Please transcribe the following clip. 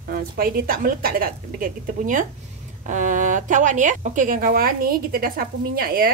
Supaya dia tak melekat dekat kita punya cawan ya. Okey kawan-kawan, ni kita dah sapu minyak ya.